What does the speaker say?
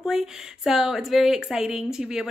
So it's very exciting to be able